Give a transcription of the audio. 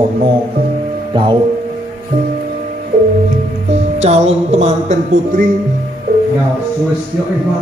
Ono Daup. Calon temanten putri Ngal Sulistyo.